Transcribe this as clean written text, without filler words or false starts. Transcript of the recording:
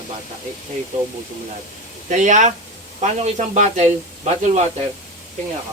Bata, eh, sa'yo ito, ubusin mo lahat. Kaya, paano isang bottle, bottle water, tingnan ka.